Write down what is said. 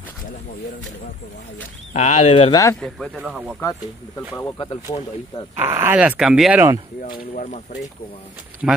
Ya las movieron del lugar por más allá. Ah, ¿de verdad? Después de los aguacates, está el aguacate al fondo, ahí está. Ah, las cambiaron. Sí, a un lugar más fresco, más.